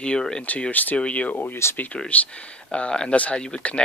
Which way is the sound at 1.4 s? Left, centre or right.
Left.